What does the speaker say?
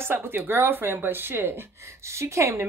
Up with your girlfriend, but shit, she came to